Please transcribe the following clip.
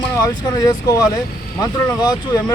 మనం ఆవిష్కరణ చేసుకోవాలి. మంత్రులను కావచ్చు, ఎమ్మెల్యే.